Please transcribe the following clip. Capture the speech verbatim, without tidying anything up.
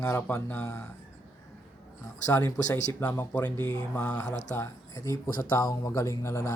Harapan na uh, usalin po sa isip lamang po rin, hindi mahalata. Ito po sa taong magaling na lalaki.